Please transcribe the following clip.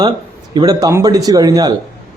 ഇവിടെ തമ്പടിച്ചു കഴിഞ്ഞാൽ.